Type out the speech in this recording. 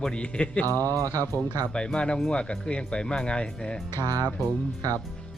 บ่ดี อ๋อครับผมครับ ไปมาน้ำงัวก็คือยังไปมาง่ายนะ ครับผมครับ